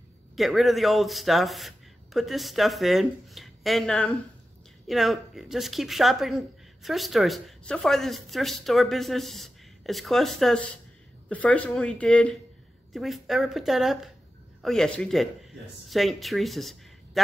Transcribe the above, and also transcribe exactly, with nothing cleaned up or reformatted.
Get rid of the old stuff, put this stuff in, and, um, you know, just keep shopping thrift stores. So far, this thrift store business has cost us, the first one we did, did we ever put that up? Oh, yes, we did. Yes. Saint Teresa's.